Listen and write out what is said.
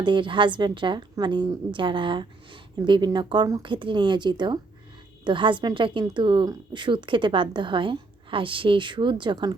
আমাদের হাজব্যান্ডরা, মানে যারা বিভিন্ন কর্মক্ষেত্রে নিয়োজিত, তো হাজব্যান্ডরা কিন্তু সুদ খেতে বাধ্য হয়। আর সেই সুদ যখন